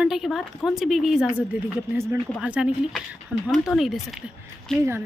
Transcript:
घंटे के बाद कौन सी बीवी इजाज़त दे देगी अपने हस्बैंड को बाहर जाने के लिए? हम तो नहीं दे सकते, नहीं जाने।